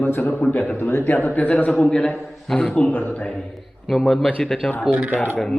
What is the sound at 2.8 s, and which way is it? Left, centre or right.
Speech, left.